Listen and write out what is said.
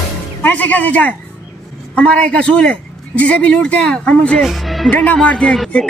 ऐसे कैसे जाए? हमारा एक असूल है, जिसे भी लूटते हैं हम उसे डंडा मारते हैं।